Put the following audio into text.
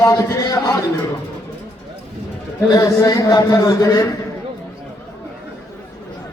Davetini arz ediyorum. Evet, Sayın Berkan Özdemir.